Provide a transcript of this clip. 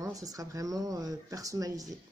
Ce sera vraiment personnalisé.